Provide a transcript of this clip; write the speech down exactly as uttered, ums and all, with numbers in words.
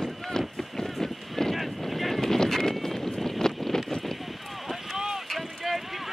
Again, again.